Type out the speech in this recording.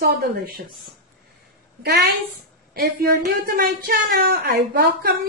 So delicious. Guys, if you're new to my channel, I welcome